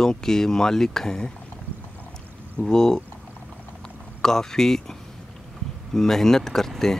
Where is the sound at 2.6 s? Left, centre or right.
Centre.